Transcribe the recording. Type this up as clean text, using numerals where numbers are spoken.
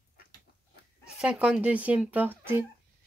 52e portée.